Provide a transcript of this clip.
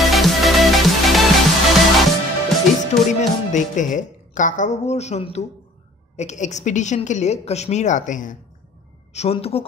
तो इस स्टोरी में हम देखते हैं काका बाबू और संतू एक एक्सपीडिशन के लिए कश्मीर आते हैं। संतू को।